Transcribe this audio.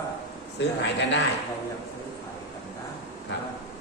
ซื้อขายกันได้ เรายังซื้อขายกันได้ ครับ